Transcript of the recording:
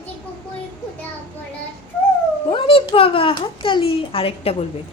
ওরে বাবা, হাততালি। আরেকটা বলবে।